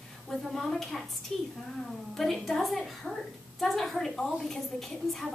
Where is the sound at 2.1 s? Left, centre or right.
Centre.